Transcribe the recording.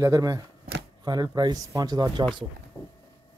Leather में, final price 5400।